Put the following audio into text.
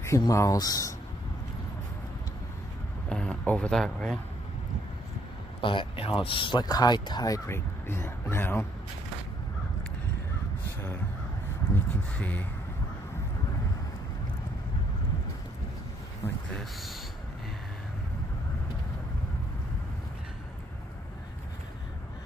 Few miles over that way. But, you know, it's like high tide right now. So, you can see like this. And